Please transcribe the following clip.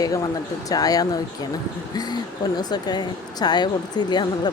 വേഗം വന്നിട്ട് ചായ നോക്കിയാണ്. പൊന്നൂസൊക്കെ ചായ കൊടുത്തില്ല എന്നുള്ള.